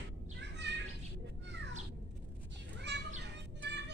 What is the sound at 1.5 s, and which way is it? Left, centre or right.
Cat, right.